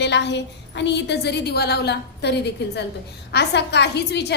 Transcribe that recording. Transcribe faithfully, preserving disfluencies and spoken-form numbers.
आहे आणि इथं जरी दिवा लावला तरी देखील चालतोय. असा काहीच विचार.